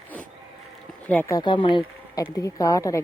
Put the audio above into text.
একা একা মানে একদিকে কাঠ আর।